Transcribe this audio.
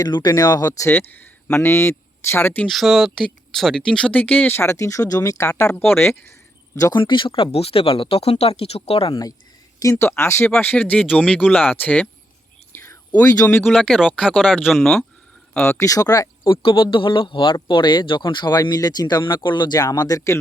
লুটে নেওয়া হচ্ছে। মানে 350 থেকে, সরি, 300 থেকে 350 জমি কাটার পরে যখন কৃষকরা বুঝতে পারলো, তখন তো আর কিছু করার নাই। কিন্তু আশেপাশের যে জমিগুলো আছে, ওই জমিগুলাকে রক্ষা করার জন্য কৃষকরা ঐক্যবদ্ধ হলো। হওয়ার পরে যখন সবাই মিলে চিন্তাভাবনা করলো যে আমাদেরকে